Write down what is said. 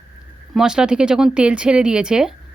মশলা থেকে যখন তেল ছেড়ে দিয়েছে।